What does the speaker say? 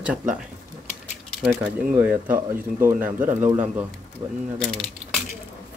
Chặt lại. Ngay cả những người thợ như chúng tôi làm rất là lâu năm rồi vẫn đang.